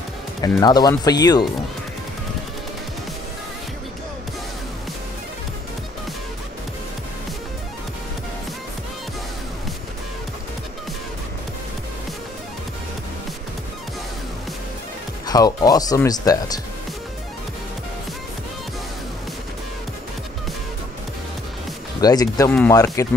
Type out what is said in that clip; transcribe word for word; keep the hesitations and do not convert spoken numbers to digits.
Another one for you. How awesome is that? Guys, एकदम market.